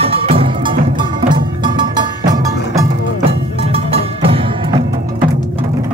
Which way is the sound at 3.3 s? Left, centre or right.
Right.